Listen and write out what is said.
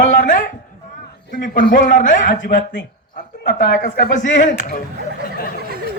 बोलणार नाही तुम्ही पण बोलणार नाही? अजिबात नाही. आणि तुम्हाला टाय कस काय बसील?